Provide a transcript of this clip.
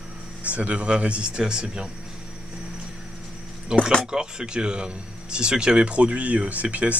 Ça devrait résister assez bien. Donc là encore, si ceux qui avaient produit ces pièces